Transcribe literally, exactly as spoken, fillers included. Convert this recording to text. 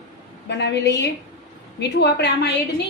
બનાવી લઈએ. મીઠું આપણે આમાં એડ નહીં.